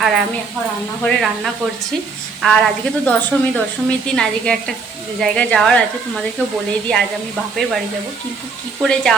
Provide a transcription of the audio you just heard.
আর আমি এখন রান্নাঘরে রান্না করছি। আর আজকে তো দশমীর দিন আজকে একটা জায়গায় যাওয়ার আছে, তোমাদেরকে বলেই দিই আজ আমি বাপের বাড়ি যাব। কিন্তু কি করে যাওয়া।